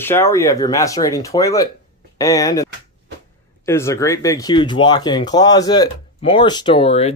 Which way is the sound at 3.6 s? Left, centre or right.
Centre.